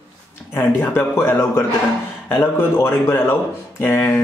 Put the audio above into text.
And यहाँ पे आपको अलाउ कर देना है। अलाउ के बाद और एक बार अलाउ। एंड।